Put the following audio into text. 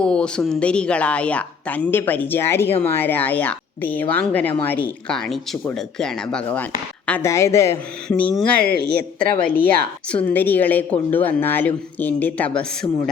സുന്ദരികളായ തന്റെ പരിചാരികമാരായ ദേവാംഗനമാരെ കാണിച്ചു കൊടുക്കുകയാണ് ഭഗവാൻ. അതായത് നിങ്ങൾ എത്ര വലിയ സുന്ദരികളെ കൊണ്ടുവന്നാലും എന്റെ തപസ്.